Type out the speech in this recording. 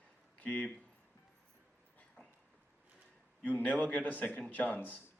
कि you never get a second chance.